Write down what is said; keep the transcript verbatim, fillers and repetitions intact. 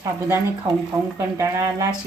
साबुदाणे खाऊन खाऊन कंटाळा आला.